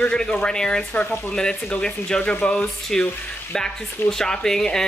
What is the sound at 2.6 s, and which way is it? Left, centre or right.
A woman's voice, centre.